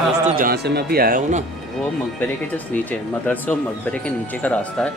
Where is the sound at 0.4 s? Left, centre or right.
Right.